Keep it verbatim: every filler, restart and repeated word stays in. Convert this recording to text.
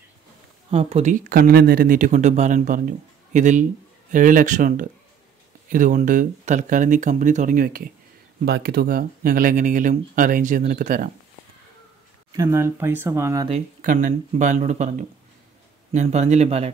ആ പൊതി കണ്ണനെ നേരെ നീട്ടിക്കൊണ്ട് ബാലൻ പറഞ്ഞു, ഇതിൽ ഏഴ് ലക്ഷമുണ്ട്. ഇതുകൊണ്ട് തൽക്കാലം നീ കമ്പനി തുടങ്ങി വെക്കേ. ബാക്കി തുക ഞങ്ങൾ എങ്ങനെയെങ്കിലും അറേഞ്ച് ചെയ്ത് നിനക്ക് തരാം. എന്നാൽ പൈസ വാങ്ങാതെ കണ്ണൻ ബാലനോട് പറഞ്ഞു, ഞാൻ പറഞ്ഞില്ലേ ബാലേട്ടാ.